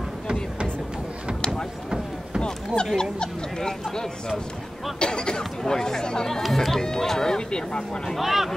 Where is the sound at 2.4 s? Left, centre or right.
Left.